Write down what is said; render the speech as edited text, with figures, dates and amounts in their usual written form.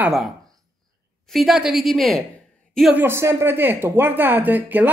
Fidatevi di me. Io vi ho sempre detto, guardate che